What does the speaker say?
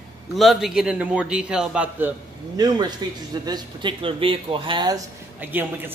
Love to get into more detail about the numerous features that this particular vehicle has. Again, we can